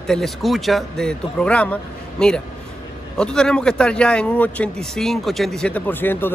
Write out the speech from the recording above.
Telescucha de tu programa. Mira, nosotros tenemos que estar ya en un 85, 87%